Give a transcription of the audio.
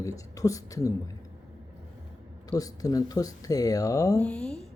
토스트는 뭐예요? 토스트는 토스트예요. 네.